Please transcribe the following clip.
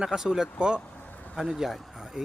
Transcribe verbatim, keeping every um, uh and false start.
Nakasulat po, ano dyan? Ah,